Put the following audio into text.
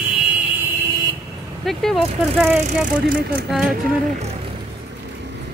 देखते वॉक करता है क्या गोदी में चलता है। अच्छे मेरे।